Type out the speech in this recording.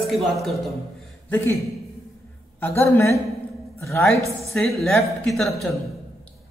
की बात करता हूँ। देखिए, अगर मैं राइट से लेफ्ट की तरफ चलूं।